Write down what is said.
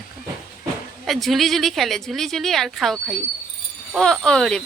ঝুলি ঝুলি খেলে, ঝুলি ঝুলি আর খাও খাই। ও ও রে।